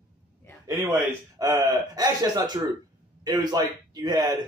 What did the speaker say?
Yeah. Anyways, actually, that's not true. It was like you had.